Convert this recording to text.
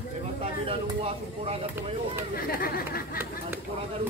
Mata minanu asu poraga to mayo. Asu poraga.